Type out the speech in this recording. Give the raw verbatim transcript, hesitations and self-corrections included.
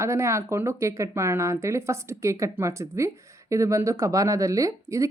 ಅದನ್ನೇ ಹಾಕ್ಕೊಂಡು cake cut ಮಾಡೋಣ ಅಂತೇಳಿ first cake cut ಮಾಡಿಸಿದ್ವಿ. ಇದು ಬಂದು ಕಬಾನದಲ್ಲಿ. ಇದಕ್ಕೆ.